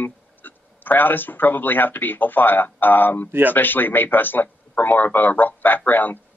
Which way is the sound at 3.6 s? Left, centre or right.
Left.